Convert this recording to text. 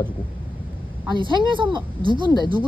가지고. 아니, 생일 선물 누군데? 누구?